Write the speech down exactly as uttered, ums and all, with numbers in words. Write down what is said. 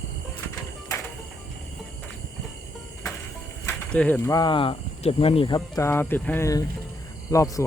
จะเห็นว่าเก็บเงินอีกครับ จะติดให้ รอบสวน